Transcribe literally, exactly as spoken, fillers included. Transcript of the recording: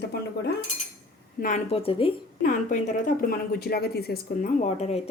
చింతపండు కూడా నానిపోతుంది. నానిపోయిన తర్వాత అప్పుడు మనం గుజ్జులాగా తీసేసుకుందాం వాటర్ అయితే.